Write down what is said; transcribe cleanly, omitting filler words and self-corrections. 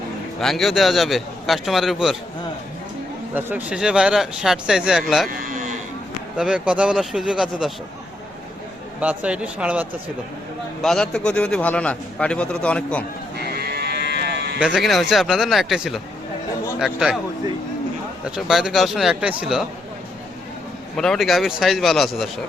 ভাঙ্গেও দেওয়া যাবে কাস্টমারের উপর। দর্শক, শেষে ভাইরা 60 চাইছে 1 লাখ, তবে কথা বলার সুযোগ আছে দর্শক। বাচ্চা এটি ষাঁড় বাচ্চা ছিল। বাজার তো গতিমতি ভালো না, পাটিপত্র তো অনেক কম। বেচা কিনা হয়েছে আপনাদের না একটাই ছিল? একটাই। দর্শক, ভাইদের কালেকশন একটাই ছিল। মোটামুটি গাভীর সাইজ ভালো আছে দর্শক।